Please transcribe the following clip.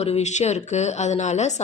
ஒரு விஷயம் இருக்குது. அதனால.